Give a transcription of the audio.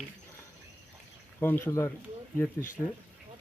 Komşular yetişti.